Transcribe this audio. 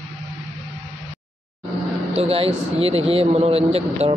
तो गाइस ये देखिए मनोरंजक।